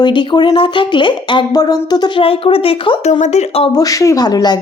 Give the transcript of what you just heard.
তৈরি করে না থাকলে একবার অন্তত ট্রাই করে দেখো, তোমাদের অবশ্যই ভালো লাগবে।